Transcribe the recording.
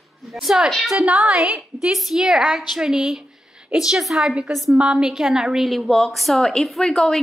So tonight, this year actually, it's just hard because mommy cannot really walk. So if we're going